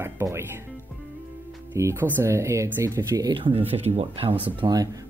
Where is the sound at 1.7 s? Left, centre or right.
Right.